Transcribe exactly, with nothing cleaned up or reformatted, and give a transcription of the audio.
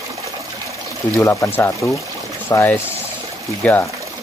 tujuh delapan satu size tiga.